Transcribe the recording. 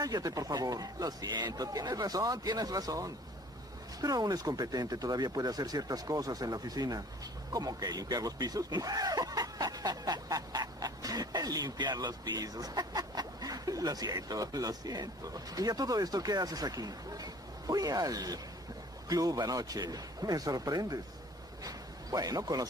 Cállate, por favor. Lo siento, tienes razón, tienes razón. Pero aún es competente, todavía puede hacer ciertas cosas en la oficina. ¿Cómo que limpiar los pisos? Limpiar los pisos. Lo siento, lo siento. ¿Y a todo esto qué haces aquí? Fui al club anoche. Me sorprendes. Bueno, conocí